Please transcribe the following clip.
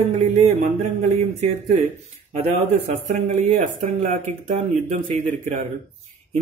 மந்திரங்களையும் சேர்த்து, அதாவது சஸ்திரங்களையே அஸ்திரங்களாக்கித்தான் யுத்தம் செய்திருக்கிறார்கள்.